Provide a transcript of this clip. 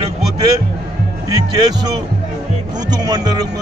లేకపోతే ఈ కేసు తూతు మండలం.